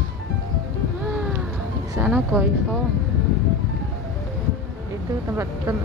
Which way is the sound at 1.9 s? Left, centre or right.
Centre.